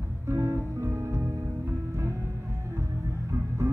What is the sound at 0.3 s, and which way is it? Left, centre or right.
Music, right.